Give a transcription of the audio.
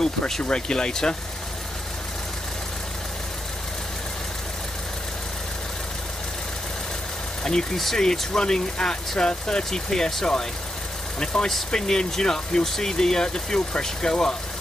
Fuel pressure regulator. And you can see it's running at 30 psi. And if I spin the engine up, you'll see the fuel pressure go up.